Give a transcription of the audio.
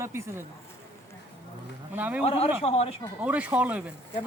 পিছে যাবে, মানে আমি ওরে সহ, ওরে সহ। ওরে সহ লইবেন।